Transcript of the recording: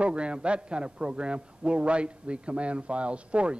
That kind of program will write the command files for you.